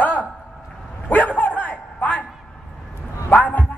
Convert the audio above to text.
เออ กูยกโทษให้ ไป ไปไปไป